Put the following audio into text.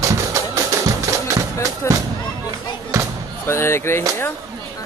But the grey hair?